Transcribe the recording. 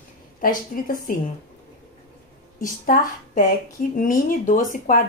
Tá escrito assim: Star Pack Mini Doce quadrado.